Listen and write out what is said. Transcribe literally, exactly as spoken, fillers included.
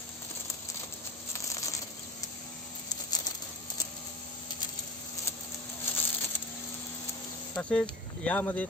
तसेच यामध्ये.